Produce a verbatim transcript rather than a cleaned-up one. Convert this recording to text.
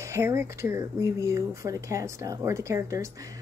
Character review for the cast uh, or the characters.